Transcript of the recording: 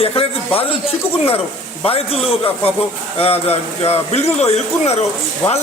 ఎక్కడైతే బాధితులు చిక్కుకున్నారో, బాధితులు పాపం బిల్డింగ్లో ఇరుక్కున్నారో వాళ్ళ.